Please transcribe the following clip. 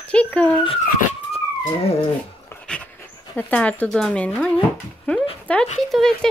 Chico. Ya estás harto durmiendo, ¿eh? ¿Estás hartito de este?